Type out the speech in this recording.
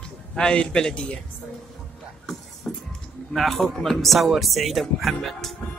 هاي البلدية مع أخوكم المصور سعيد أبو محمد.